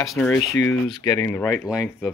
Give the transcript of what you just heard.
Fastener issues, getting the right length of